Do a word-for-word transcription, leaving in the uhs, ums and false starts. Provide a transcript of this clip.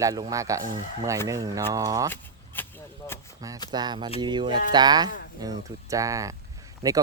ลาลงมาก็อืมเมื่อยหนึ่งเนาะ มาจ้ามารีวิวนะจ๊ะอืมทุจ้า นี่ก็